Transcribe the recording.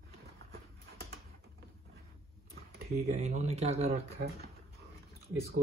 ठीक है, इन्होंने क्या कर रखा है, इसको।